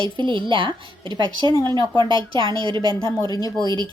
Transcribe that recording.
ലൈഫിലില്ല. ഒരു പക്ഷേ നിങ്ങൾ നോ കോണ്ടാക്റ്റ് ആണ്, ഈ ഒരു ബന്ധം മുറിഞ്ഞു പോയിരിക്കുന്നത്.